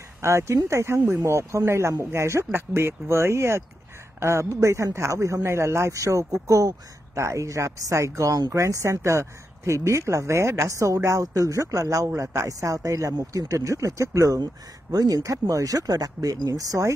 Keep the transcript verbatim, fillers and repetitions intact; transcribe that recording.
À, chín tây tháng mười một, hôm nay là một ngày rất đặc biệt với uh, búp bê Thanh Thảo, vì hôm nay là live show của cô tại rạp Sài Gòn Grand Center. Thì biết là vé đã sold out từ rất là lâu, là tại sao đây là một chương trình rất là chất lượng với những khách mời rất là đặc biệt, những soái.